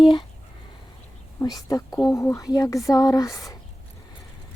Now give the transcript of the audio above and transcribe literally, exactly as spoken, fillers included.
Ось такого, як зараз.